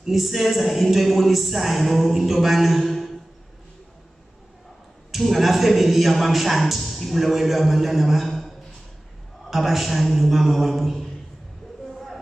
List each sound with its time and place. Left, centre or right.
0.0 s a man's voice: centre
5.1 s a man's voice: centre